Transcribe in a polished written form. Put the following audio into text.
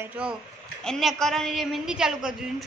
જો એને કરવાની જે મહેંદી ચાલુ કરી દીધી.